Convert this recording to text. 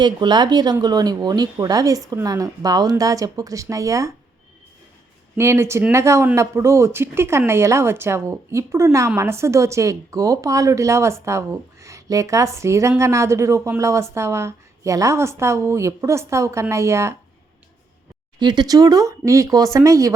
గులాబీ రంగులోని ఓణి కూడా వేసుకున్నాను. బావుందా చెప్పు కృష్ణయ్య? నేను చిన్నగా ఉన్నప్పుడు చిట్టి కన్నయ్యలా వచ్చావు. ఇప్పుడు నా మనసు దోచే గోపాలుడిలా వస్తావు, లేక శ్రీరంగనాథుడి రూపంలో వస్తావా? ఎలా వస్తావు? ఎప్పుడు వస్తావు కన్నయ్య? ఇటు చూడు, నీ కోసమే.